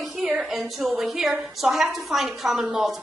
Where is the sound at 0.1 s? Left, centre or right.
Centre.